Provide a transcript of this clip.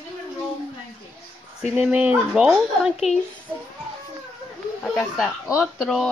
Cinnamon roll pancakes. Acá está otro.